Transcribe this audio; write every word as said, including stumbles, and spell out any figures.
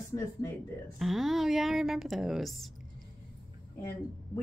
Smith made this. Oh, yeah, I remember those. And we.